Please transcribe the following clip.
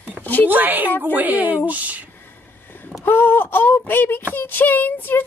She Language! Oh, baby keychains, you're